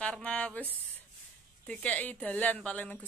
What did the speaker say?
Karena wis dikei dalan paling.